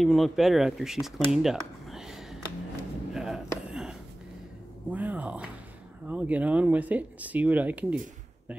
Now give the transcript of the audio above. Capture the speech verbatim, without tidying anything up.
Even look better after she's cleaned up. Uh, well, I'll get on with it and see what I can do.